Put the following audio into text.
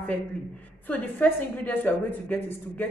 Perfectly. So the first ingredient you are going to get is to get